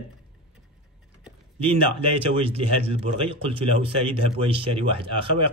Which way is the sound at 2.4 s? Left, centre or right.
Centre.